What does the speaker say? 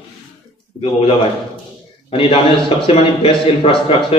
गोबाव जाबाय, माने दानो सबसे माने बेस्ट इनफ्रास्ट्राकचार।